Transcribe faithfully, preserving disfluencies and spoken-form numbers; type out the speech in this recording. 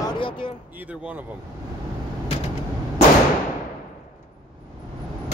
Already up there? Either one of them.